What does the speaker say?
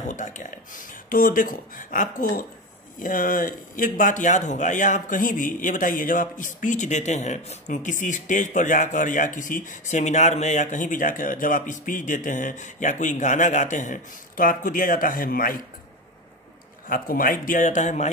होता क्या है। तो देखो, आपको एक बात याद होगा, या आप कहीं भी ये बताइए, जब आप स्पीच देते हैं किसी स्टेज पर जाकर या किसी सेमिनार में या कहीं भी जाकर जब आप स्पीच देते हैं या कोई गाना गाते हैं तो आपको दिया जाता है माइक, आपको माइक दिया जाता है।